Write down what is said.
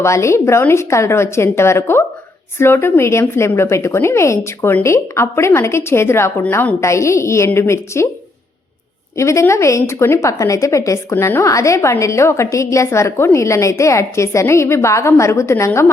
Brownish colour వచ్చేంత వరకు slow to medium ఫ్లేమ్లో పెట్టుకొని వేయించుకోండి. అప్పుడే మనకి చేదు రాకుండా ఉంటాయి ఈ ఎండుమిర్చి. ఈ విధంగా వేయించుకొని పక్కనైతే పెట్టేసుకున్నాను. అదే బాండిల్లో ఒక టీ గ్లాస్ వరకు నీళ్ళనైతే యాడ్ చేశాను. ఇవి బాగా మరుగుతుండగా.